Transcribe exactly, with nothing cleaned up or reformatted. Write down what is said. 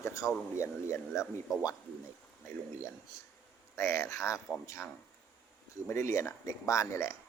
จะเข้าโรงเรียนเรียนและมีประวัติอยู่ในในโรงเรียน แต่ถ้าฟอร์มช่าง คือไม่ได้เรียนอะเด็กบ้านเนี่ยแหละ